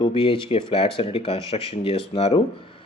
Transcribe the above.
2 BHK flats అనేది construction చేస్తున్నారు.